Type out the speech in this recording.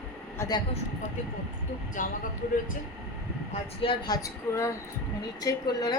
আর দেখো সোফাতে কত জামা কাপড় রয়েছে, আজকে আর ভাঁজ করার মনে ইচ্ছাই করলো না।